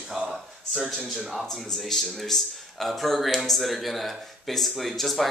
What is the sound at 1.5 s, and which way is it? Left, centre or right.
A man's voice, centre.